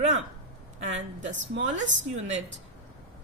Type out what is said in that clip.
Gram, and the smallest unit.